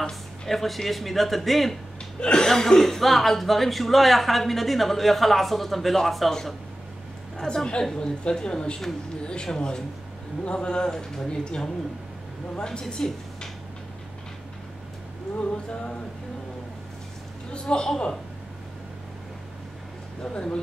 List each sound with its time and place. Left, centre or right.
0.5 s a man's voice: centre
2.1 s speech: left
2.4 s a man's voice: centre
7.3 s a woman's voice: centre
15.5 s speech: left
17.5 s a woman's voice: left
20.3 s speech: left